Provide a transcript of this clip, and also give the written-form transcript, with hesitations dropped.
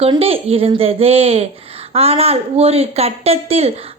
கொண்டு இருந்தது. ஆனால் ஒரு கட்டத்தில்